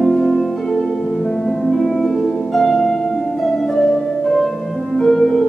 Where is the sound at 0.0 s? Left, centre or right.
Centre.